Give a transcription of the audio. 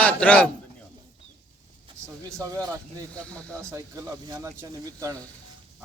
26व्या राष्ट्रीय एकात्मता सायकल अभियानाच्या निमित्तानं.